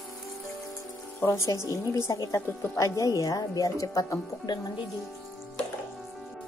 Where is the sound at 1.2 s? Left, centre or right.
Left.